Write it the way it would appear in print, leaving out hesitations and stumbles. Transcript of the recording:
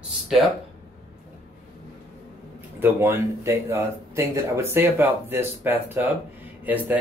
Step. The one thing that I would say about this bathtub is that